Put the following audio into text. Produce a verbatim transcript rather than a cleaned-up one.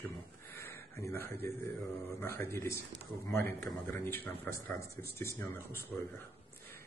Они находились в маленьком ограниченном пространстве, в стесненных условиях.